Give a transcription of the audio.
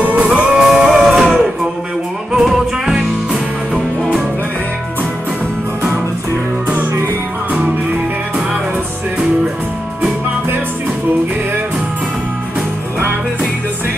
Oh, pour me one more drink. I don't wanna think about the terrible shape I'm in. Light a cigarette, do my best to forget. Life is either.